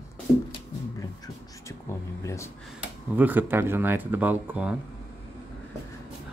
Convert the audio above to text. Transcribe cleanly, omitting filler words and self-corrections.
Блин, что-то в стекло не влез. Выход также на этот балкон.